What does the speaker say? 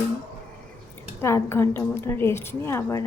তো আধ ঘন্টা মতন রেস্ট নিয়ে আবার।